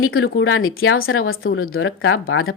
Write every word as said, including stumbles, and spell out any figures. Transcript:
సైనికులు కూడా నిత్యావసర వస్తువులు దొరక్క బాధ.